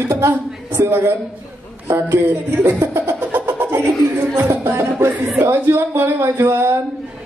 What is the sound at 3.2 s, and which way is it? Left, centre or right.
Music, right.